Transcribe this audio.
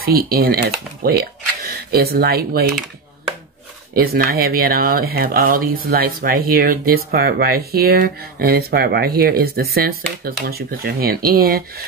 Feet in as well. It's lightweight. It's not heavy at all. It have all these lights right here. This part right here and this part right here is the sensor, because once you put your hand in,